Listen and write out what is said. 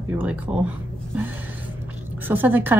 Be really cool. So something kind